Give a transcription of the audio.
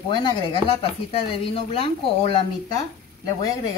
Pueden agregar la tacita de vino blanco o la mitad. Le voy a agregar.